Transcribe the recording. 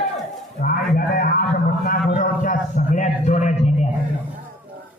काय झालंय आज मुन्ना गुरवच्या सगळ्याच जोड्या झेंड्या.